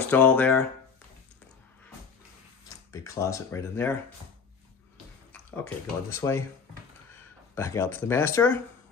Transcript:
Stall there. Big closet right in there. Okay, going this way. Back out to the master.